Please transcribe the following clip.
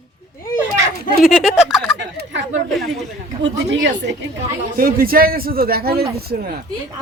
বুদ্ধি ঠিক আছে। তুমি পিছিয়ে গেছো তো, দেখা যাচ্ছে না।